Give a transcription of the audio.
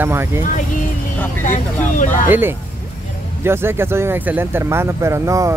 Estamos aquí. Ay, Ili, tan chula. Ili, yo sé que soy un excelente hermano, pero no.